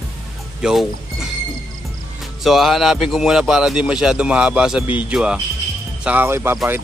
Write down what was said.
Yo. So hahanapin ko muna para di masyado mahaba sa video ah. Saka ko ipapakita.